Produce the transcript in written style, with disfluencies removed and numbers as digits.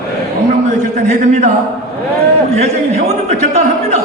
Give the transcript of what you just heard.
동남노회 결단해야 됩니다. 우리 예정인 회원들도 결단합니다.